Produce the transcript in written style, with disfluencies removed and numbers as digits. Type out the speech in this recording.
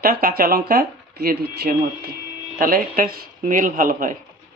একটা কাঁচা লঙ্কা দিয়ে দিচ্ছি এর মধ্যে, তাহলে একটা স্মেল ভালো হয়।